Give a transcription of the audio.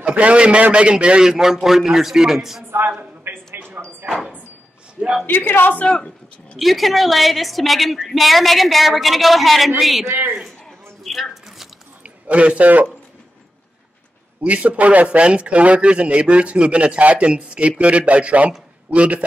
Apparently, Mayor Megan Barry is more important than your students. You could also, you can relay this to Mayor Megan Barry. We're going to go ahead and read. Okay, so we support our friends, coworkers, and neighbors who have been attacked and scapegoated by Trump. We will defend.